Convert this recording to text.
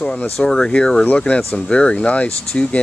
So on this order here, we're looking at some very nice 2